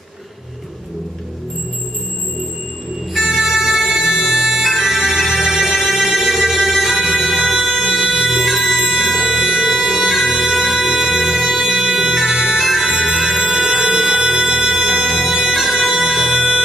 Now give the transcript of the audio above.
(no speech)